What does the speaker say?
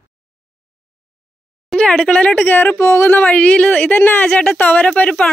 അടുക്കളയിലോട്ട് കയറി പോകുന്ന വഴിയിൽ ഇതെന്നാ ചേട്ടാ തുവരപ്പരിപ്പാണ്.